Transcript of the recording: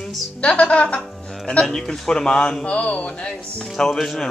And then you can put them on Oh, nice. television and